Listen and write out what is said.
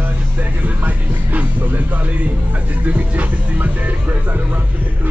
Understand, 'cause it might get you through. So let's call it even. I just took a jet to see my daddy grace out of rock.